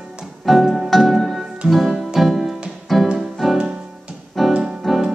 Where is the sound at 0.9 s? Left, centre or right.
Centre.